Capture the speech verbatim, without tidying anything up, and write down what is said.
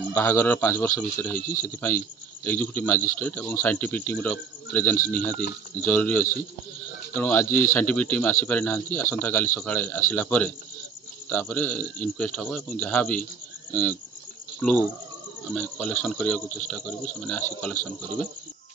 ବାହାଘରର ପାଞ୍ଚ ବର୍ଷ ଭିତରେ ହେଇଛି। ସେଥିପାଇଁ ଏକ୍ଜିକ୍ୟୁଟିଭ୍ ମାଜିଷ୍ଟ୍ରେଟ୍ ଏବଂ ସାଇଣ୍ଟିଫିକ୍ ଟିମ୍ର ପ୍ରେଜେନ୍ସ ନିହାତି ଜରୁରୀ ଅଛି। ତେଣୁ ଆଜି ସାଇଣ୍ଟିଫିକ୍ ଟିମ୍ ଆସିପାରି ନାହାନ୍ତି। ଆସନ୍ତାକାଲି ସକାଳେ ଆସିଲା ପରେ ତାପରେ ଇନକ୍ୱେଷ୍ଟ ହେବ ଏବଂ ଯାହା ବି କ୍ଲୁ ଆମେ କଲେକ୍ସନ୍ କରିବାକୁ ଚେଷ୍ଟା କରିବୁ, ସେମାନେ ଆସି କଲେକ୍ସନ୍ କରିବେ।